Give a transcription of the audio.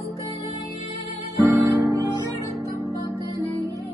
பூக்கலையே, ஏறெடுத்தும் பார்க்கலையே.